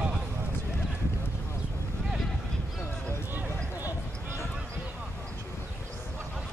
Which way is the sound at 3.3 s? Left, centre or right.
Right.